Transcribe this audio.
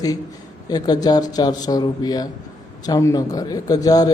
1400 રૂપિયા. જામનગર 1000.